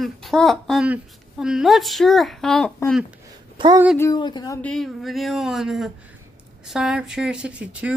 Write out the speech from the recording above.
I'm not sure how, probably gonna do like an update video on Synapture 62.